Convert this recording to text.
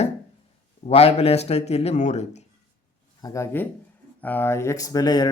Y ಬೆಲೆ ಎಷ್ಟೈತಿ ಇಲ್ಲಿ? ಮೂರು ಐತಿ. ಹಾಗಾಗಿ ಎಕ್ಸ್ ಬೆಲೆ 2.